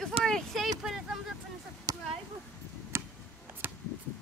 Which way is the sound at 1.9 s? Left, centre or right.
Right.